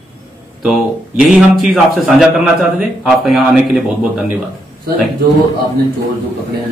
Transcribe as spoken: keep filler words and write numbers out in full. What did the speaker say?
तो यही हम चीज आपसे साझा करना चाहते थे। आपका यहाँ आने के लिए बहुत बहुत धन्यवाद। सर, जो आपने चोर जो पकड़े हैं।